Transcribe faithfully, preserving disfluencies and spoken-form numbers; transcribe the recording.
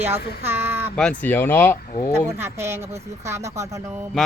ยวสุขาม บ้านเสียวเนาะโอ้ ตำบลหาดแพงอำเภอศรีสงครามนครพนม